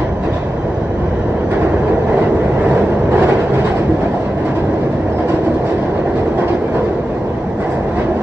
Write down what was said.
(no speech)